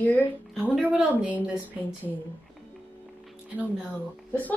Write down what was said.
Here, I wonder what I'll name this painting. I don't know. This one.